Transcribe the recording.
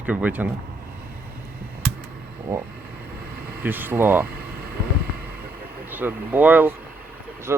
Витягне. О, пішло. Jetboil.